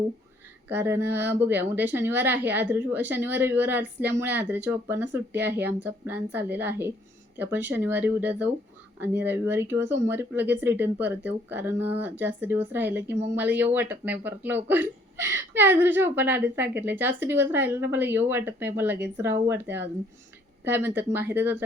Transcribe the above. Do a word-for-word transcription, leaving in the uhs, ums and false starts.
कारण अं, बघूया, उद्या शनिवार आहे. आदर्श शनिवार रविवार असल्यामुळे आदरेच्या पप्पांना सुट्टी आहे. आमचा प्लॅन चाललेला आहे की आपण शनिवारी उद्या जाऊ आणि रविवारी किंवा सोमवारी लगेच रिटर्न परत येऊ, कारण अं, जास्त दिवस राहिलं की मग मला येऊ वाटत नाही परत लवकर. मी आदरेच्या पप्पांना आधीच सांगितलं, जास्त दिवस राहिलं ना मला येऊ वाटत नाही, मग लगेच राहू वाटते अजून. काय म्हणतात, माहेरी जातात.